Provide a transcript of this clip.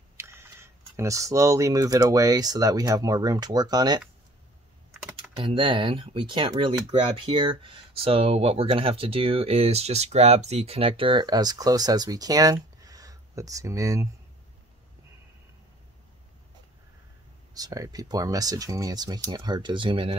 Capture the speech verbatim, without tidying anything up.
I'm gonna slowly move it away so that we have more room to work on it. And then we can't really grab here, so what we're gonna have to do is just grab the connector as close as we can. Let's zoom in. Sorry, people are messaging me. It's making it hard to zoom in and